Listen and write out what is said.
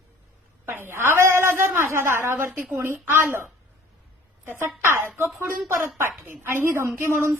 पण ह्या वेळेला जर माझ्या दारावरती कोणी आलं, त्याचं टाळकं फोडून परत पाठवीन. आणि ही धमकी म्हणून.